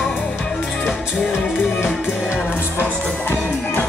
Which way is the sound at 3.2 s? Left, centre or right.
Left.